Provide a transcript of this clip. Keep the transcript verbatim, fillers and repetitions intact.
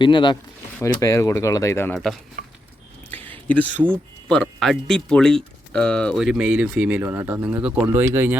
പിന്നെ ഇതാ ഒരു പെയർ കൊടുക്കാനുള്ളത് ഇതാണ് കേട്ടോ. ഇത് സൂപ്പർ അടിപൊളി ആ, ഒരു മെയിലും ഫീമെയിലുമാണ് കേട്ടോ. നിങ്ങൾക്ക് കൊണ്ടുപോയി കഴിഞ്ഞാൽ.